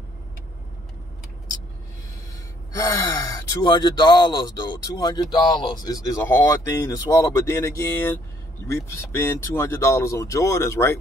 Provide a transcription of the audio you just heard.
$200 though. $200 is a hard thing to swallow. But then again, we spend $200 on Jordans, right?